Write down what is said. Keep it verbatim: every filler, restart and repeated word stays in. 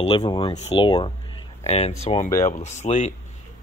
Living room floor, and someone be able to sleep.